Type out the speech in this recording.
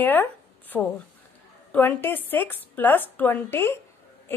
Here 4. 26 plus 20.